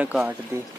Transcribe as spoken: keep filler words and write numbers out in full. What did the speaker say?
काट दी।